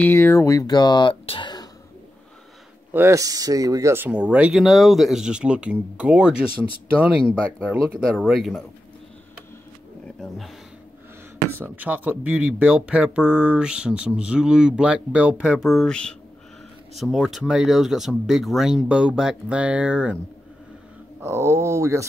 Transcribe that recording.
Here we've got, let's see, we got some oregano that is just looking gorgeous and stunning back there. Look at that oregano. And some Chocolate Beauty bell peppers and some Zulu black bell peppers. Some more tomatoes. Got some big rainbow back there. And oh, we got